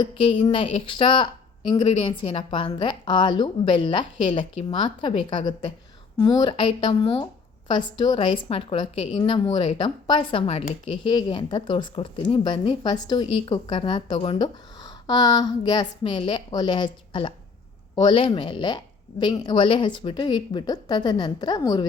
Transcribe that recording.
ಅದಕ್ಕೆ ಇನ್ನು extra ingredients ಏನಪ್ಪ ಅಂದರೆ ಹಾಲು, ಬೆಲ್ಲ, ಏಲಕ್ಕಿ ಮಾತ್ರ ಬೇಕಾಗುತ್ತೆ. 3 item first rice ಮಾಡ್ಕೊಳ್ಳೋಕ್ಕೆ, ಇನ್ನು 3 ಐಟಮ್ ಪಾಯಸ ಮಾಡಲಿಕ್ಕೆ. ಹೇಗೆ ಅಂತ ತೋರಿಸ್ಕೊಡ್ತೀನಿ ಬನ್ನಿ. ಫಸ್ಟು ಈ ಕುಕ್ಕರ್ನ ತೊಗೊಂಡು ಗ್ಯಾಸ್ ಮೇಲೆ ಒಲೆ ಮೇಲೆ ಒಲೆ ಹಚ್ಬಿಟ್ಟು ಇಟ್ಬಿಟ್ಟು ತದನಂತರ 3.